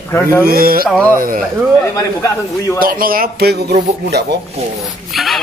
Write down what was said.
Iya. Ini mari buka langsung guyu ae. Tokno kabeh kok kerupukmu ndak apa-apa.